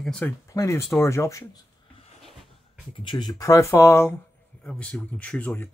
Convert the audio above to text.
You can see plenty of storage options. You can choose your profile. Obviously, we can choose all your